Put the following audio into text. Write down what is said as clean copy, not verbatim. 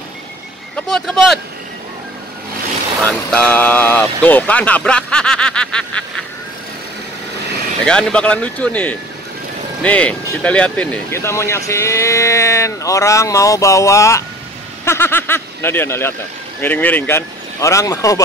Kebut, kebut. Mantap. Tuh kan nabrak. Ya kan, ini bakalan lucu nih. Nih, kita liatin nih. Kita mau nyaksiin orang mau bawa. Nah dia, nah lihat tuh. Miring-miring kan. Orang mau